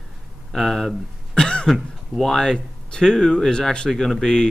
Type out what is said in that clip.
Y2 is actually going to be